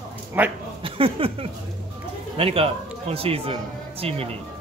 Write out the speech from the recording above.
うまい。何か今シーズンチームに。